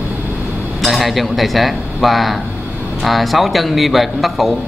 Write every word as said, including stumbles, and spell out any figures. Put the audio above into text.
Đây hai chân của tài xế và à, sáu chân đi về công tắc phụ.